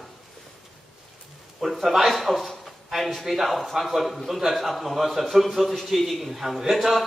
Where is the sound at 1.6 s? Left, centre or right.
Centre.